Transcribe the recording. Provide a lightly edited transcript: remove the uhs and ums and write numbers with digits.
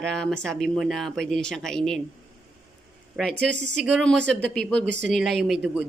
Masabi mo na pwede na siyang kainin. Right. So siguro most of the people gusto nila yung may dugo.